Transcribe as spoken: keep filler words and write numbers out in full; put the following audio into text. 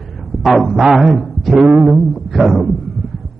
of thy kingdom come.